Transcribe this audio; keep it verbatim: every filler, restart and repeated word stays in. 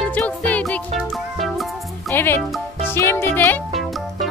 Çok sevdik. Evet. Şimdi de.